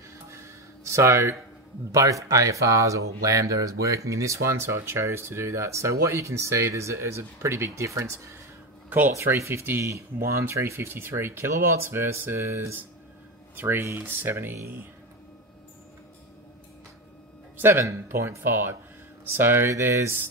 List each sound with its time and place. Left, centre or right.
0.3 s music: right
1.9 s speech: right
8.9 s speech: right
17.6 s speech: right